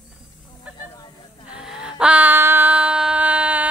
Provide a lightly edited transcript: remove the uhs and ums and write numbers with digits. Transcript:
Ah!